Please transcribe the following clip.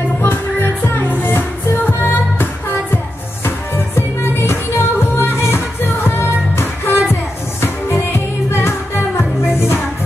One retirement, I'm too hot, hot damn. Say my name, you know who I am, I'm too hot, hot damn. And it ain't about that money, break it down.